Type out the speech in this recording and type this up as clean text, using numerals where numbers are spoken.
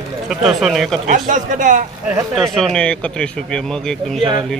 1731, 1731 રૂપિયા. મગ એકદમ સારા.